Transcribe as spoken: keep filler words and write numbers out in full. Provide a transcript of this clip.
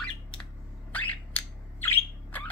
(no speech)